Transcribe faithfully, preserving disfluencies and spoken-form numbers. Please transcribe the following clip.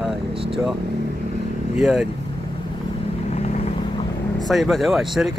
ها هي شفتوها، هي هادي صيباتها واحد الشركة.